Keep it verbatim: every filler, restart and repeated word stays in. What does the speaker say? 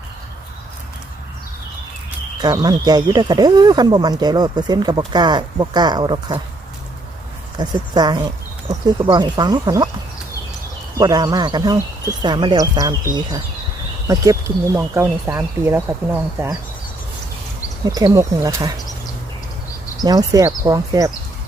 ก็มั่นใจอยู่เด้อค่ะเด้อคันบ่มั่นใจร้อยเปอร์เซ็นต์ก็บ่กล้าบ่กล้าเอาดอกค่ะ ก็ศึกษาให้ก็คือก็บอกให้ฟังเนาะค่ะเนาะ บ่ดราม่ากันเฮาศึกษามาแล้วสามปีค่ะ มาเก็บกินอยู่หมองเก่านี่สามปีแล้วค่ะพี่น้องจ๋า เฮ็ดแค่หมกนี่แหละค่ะ แนวแซ่บของแซ่บ